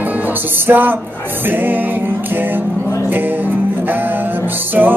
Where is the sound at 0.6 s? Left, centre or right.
Right.